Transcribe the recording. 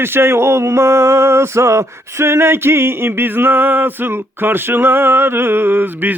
Şey olmasa söyle ki biz nasıl karşılarız biz.